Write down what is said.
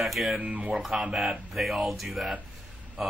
Tekken, Mortal Kombat, they all do that.